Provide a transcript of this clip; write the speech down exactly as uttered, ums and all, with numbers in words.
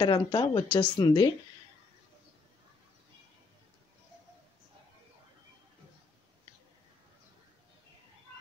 అంతా వచ్చేస్తుంది.